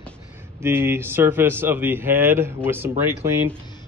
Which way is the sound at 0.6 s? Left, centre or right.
Centre.